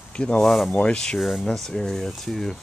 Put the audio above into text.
Getting a lot of moisture in this area too.